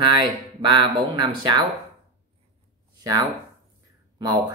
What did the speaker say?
2 3 4 5 6 6 1.